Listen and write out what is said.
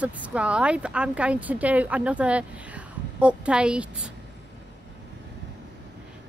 Subscribe. I'm going to do another update.